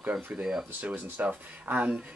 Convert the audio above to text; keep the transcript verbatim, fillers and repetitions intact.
Going through the, uh, the sewers and stuff, and.